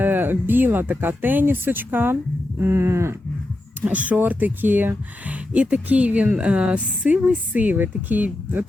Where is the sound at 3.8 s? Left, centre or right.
Right.